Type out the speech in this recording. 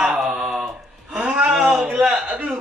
Wow, gila. Aduh.